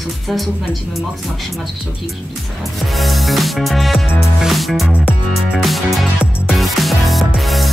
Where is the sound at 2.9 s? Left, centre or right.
Centre.